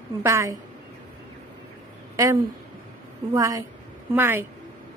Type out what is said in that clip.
By. M Y my.